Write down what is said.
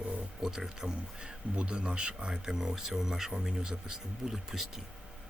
котрих там буде наш item, ось цього нашого меню записано, будуть пусті.